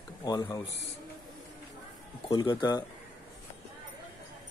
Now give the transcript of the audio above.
All house. Kolkata.